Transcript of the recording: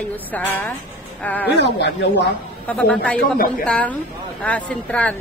Sa 佢又還有話 pababa tayo papuntang Central.